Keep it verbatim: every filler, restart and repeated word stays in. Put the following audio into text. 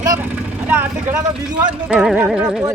અલા, આટલી ઘણા તો બીજું હોત ને તો.